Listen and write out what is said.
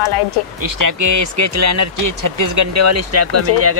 वाला है जी। इस टाइप के स्केच लाइनर की 36 घंटे वाली इस टाइप का मिल जाएगा।